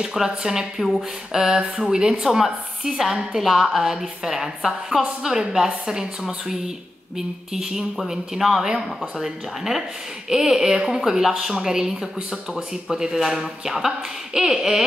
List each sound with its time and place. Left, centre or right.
0.0 s a woman's voice: centre
3.8 s a woman's voice: centre